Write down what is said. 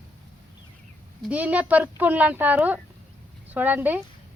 దీన్నే పరుపు పండ్లు అంటారు. చూడండి.